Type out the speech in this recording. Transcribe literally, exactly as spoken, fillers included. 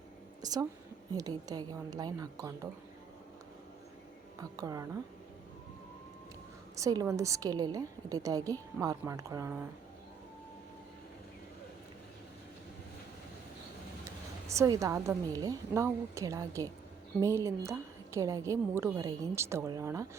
So ಈ ರೀತಿಯಾಗಿ ಒಂದು ಲೈನ್ ಹಾಕ್ಕೊಂಡು ಹಾಕ್ಕೊಳ್ಳೋಣ. ಸೊ ಇಲ್ಲಿ ಒಂದು ಸ್ಕೇಲಲ್ಲಿ ಈ ರೀತಿಯಾಗಿ ಮಾರ್ಕ್ ಮಾಡ್ಕೊಳ್ಳೋಣ. ಸೊ ಇದಾದ ಮೇಲೆ ನಾವು ಕೆಳಗೆ ಮೇಲಿಂದ ಕೆಳಗೆ ಮೂರುವರೆ ಇಂಚ್ ತಗೊಳ್ಳೋಣ.